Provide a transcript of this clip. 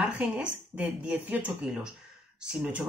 Margen es de 18 kilos. Si no he hecho